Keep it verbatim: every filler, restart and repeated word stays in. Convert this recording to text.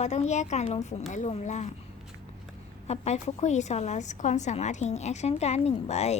ต้องแยกการรวมฝูงและรวมร่าง ต่อไปฟุคุอิซอรัส ความสามารถทิ้ง action card หนึ่งใบ